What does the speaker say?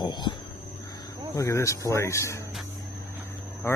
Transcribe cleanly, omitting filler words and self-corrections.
Look at this place. All